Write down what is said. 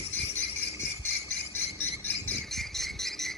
(no speech)